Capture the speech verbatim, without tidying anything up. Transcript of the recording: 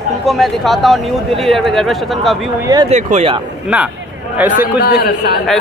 तुमको मैं दिखाता हूँ new Delhi railway railway station का व्यू। ये देखो यार ना, ऐसे कुछ देख।